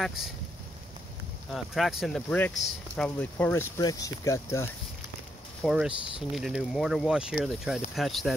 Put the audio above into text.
Cracks in the bricks, probably porous bricks. You've got porous, you need a new mortar wash here. They tried to patch that.